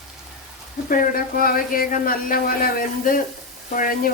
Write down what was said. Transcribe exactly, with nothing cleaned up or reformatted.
ഇപ്പോൾ ഇവിടെ കോവയ്ക്കൊക്കെ നല്ലപോലെ വെന്ത് കുഴഞ്ഞ്.